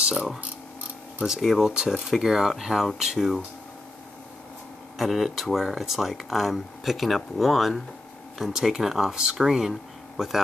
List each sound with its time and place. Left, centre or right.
1.2 s speech: centre
4.9 s speech: centre